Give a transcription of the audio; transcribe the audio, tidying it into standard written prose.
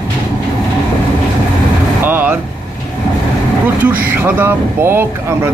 আর প্রচুর সাদা বক আমরা।